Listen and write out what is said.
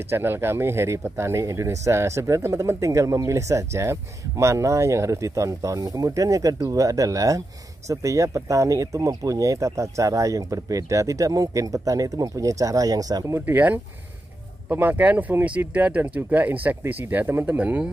Channel kami Heri Petani Indonesia. Sebenarnya teman-teman tinggal memilih saja mana yang harus ditonton. Kemudian yang kedua adalah setiap petani itu mempunyai tata cara yang berbeda. Tidak mungkin petani itu mempunyai cara yang sama. Kemudian pemakaian fungisida dan juga insektisida, teman-teman.